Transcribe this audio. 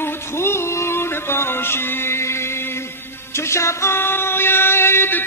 رودخونه باشیم. چو شب آید.